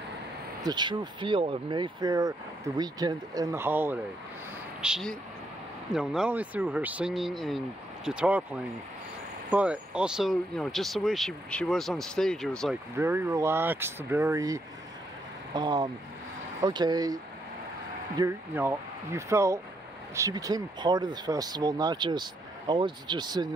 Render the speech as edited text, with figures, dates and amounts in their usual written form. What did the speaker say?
The true feel of Mayfaire, the weekend, and the holiday. She, you know, not only through her singing and guitar playing, but also, you know, just the way she was on stage. It was like very relaxed, very, okay, you know, you felt she became part of the festival, not just, I wasn't just sitting